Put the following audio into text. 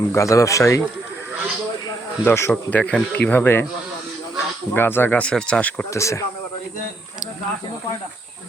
গাঁজা ব্যবসায়ী। দর্শক দেখেন কিভাবে গাঁজা গাছের চাষ করতেছে।